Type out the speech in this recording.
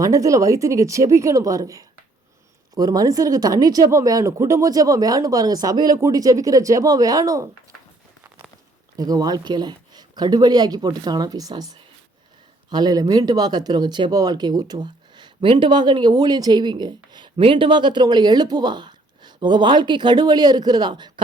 மனதில் வைத்து நீங்கள் செபிக்கணும் பாருங்க. ஒரு மனுஷனுக்கு தனி ஜெபம் வேணும், குடும்ப ஜெபம் வேணும் பாருங்க. சபையில் கூட்டி செபிக்கிற ஜெபம் வேணும். எங்கள் வாழ்க்கையில் கடுவழியாக்கி போட்டுட்டானா பிசாசு. அல்ல மீண்டும் வா கத்துறவங்க ஜெப வாழ்க்கையை ஊற்றுவார். மீண்டும் வாங்க நீங்கள் ஊழியம் செய்வீங்க. மீண்டும் வா கத்துறவங்களை எழுப்புவார். உங்கள் வாழ்க்கை கடுவழியாக இருக்கிறதா?